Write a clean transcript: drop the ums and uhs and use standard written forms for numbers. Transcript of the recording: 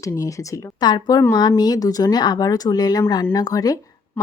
নিয়ে এসেছিল। তারপর মা মেয়ে দুজনে আবারও চলে এলাম রান্নাঘরে।